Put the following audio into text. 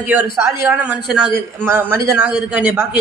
ஒரு சாலியான மனிதனாக இருக்க வேண்டிய பாக்கியத்தை.